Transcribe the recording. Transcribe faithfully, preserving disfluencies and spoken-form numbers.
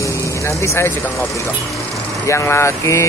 Nanti saya juga ngopi kok. Yang lagi.